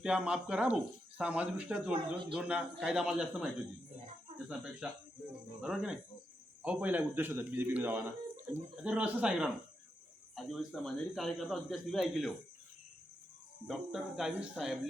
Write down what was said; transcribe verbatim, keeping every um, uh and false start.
त्या माफ करा भाऊ, सामाजिकदृष्ट्या जोड जोड जोडणा कायदा मला जास्त माहिती होती त्याच्यापेक्षा, बरोबर की नाही? अहो, पहिला उद्देश होता बीजेपी जावाना. आता रहस्य सांगितलं ना, आदिवासी समाजाचे कार्यकर्ता होते, त्यासनी ऐकले हो डॉक्टर गावित साहेब.